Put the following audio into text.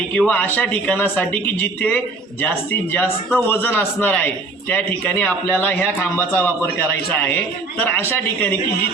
किंवा अशा ठिकाणासाठी की जिथे जास्तीत जास्त वजन असणार आहे त्या ठिकाणी आपल्याला ह्या खांबाचा वापर करायचा आहे. तर अशा ठिकाणी की.